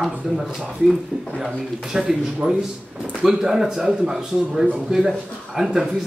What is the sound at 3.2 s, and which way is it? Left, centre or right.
Speech, centre.